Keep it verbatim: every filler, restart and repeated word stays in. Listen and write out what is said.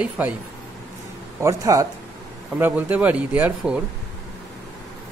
Five. অর্থাৎ আমরা বলতে পারি, দেয়ারফোর।